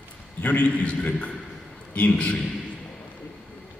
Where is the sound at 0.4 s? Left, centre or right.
Left.